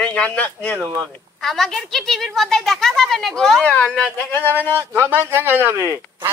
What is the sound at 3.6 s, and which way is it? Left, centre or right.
Speech, centre.